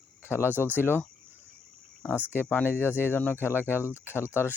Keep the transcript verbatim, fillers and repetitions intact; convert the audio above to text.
খেলা চলছিল। আজকে পানি দিতেছি এই জন্য খেলা খেল খেলতার।